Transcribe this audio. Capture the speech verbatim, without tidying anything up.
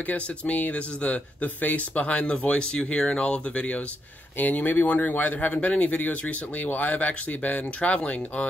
It's me. This is the, the face behind the voice you hear in all of the videos. And you may be wondering why there haven't been any videos recently. Well, I have actually been traveling on